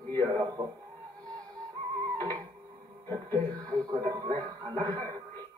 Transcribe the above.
یاره خو د دې خلکو د خدای خانه خرابوي.